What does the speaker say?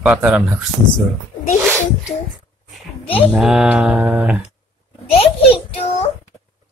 পাতা রান্না করতেছো? দেখি একটু। না। দেখি একটু।